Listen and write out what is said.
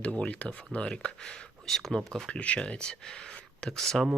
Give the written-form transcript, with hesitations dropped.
Вольта фонарик. Ось кнопка включається. Так само.